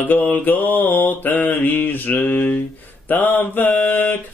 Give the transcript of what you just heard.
Golgotę i żyj tam we.